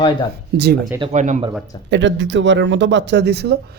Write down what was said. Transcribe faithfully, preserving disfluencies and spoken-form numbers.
ছয় দাঁত। জি ভাই। আচ্ছা, এটা কয় নাম্বার বাচ্চা? এটা দ্বিতীয়বারের মতো বাচ্চা দিছিল।